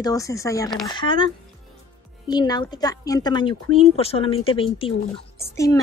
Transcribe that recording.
2 esa ya rebajada. Y Náutica en tamaño Queen por solamente 21. Este.